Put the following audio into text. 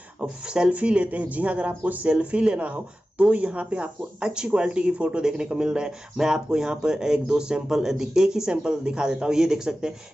Selfie लेते हैं, जी हाँ, अगर आपको सेल्फी लेना हो तो यहाँ पे आपको अच्छी क्वालिटी की फ़ोटो देखने को मिल रहा है। मैं आपको यहाँ पर एक दो सैंपल, एक ही सैंपल दिखा देता हूँ। ये देख सकते हैं।